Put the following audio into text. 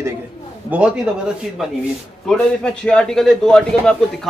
देखिए बहुत ही ज़बरदस्त चीज़ बनी हुई है। टोटल इसमें 6 आर्टिकल है, 2 आर्टिकल मैं आपको दिखा।